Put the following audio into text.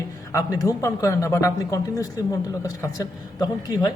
আপনি ধূমপান করেন না, বাট আপনি কন্টিনিউসলি মন্টেলুকাস্ট খাচ্ছেন, তখন কি হয়?